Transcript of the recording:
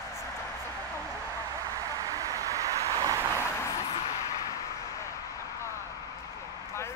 진짜 없어. 약간 이렇게 말.